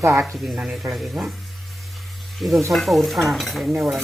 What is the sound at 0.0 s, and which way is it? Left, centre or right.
Stir, right.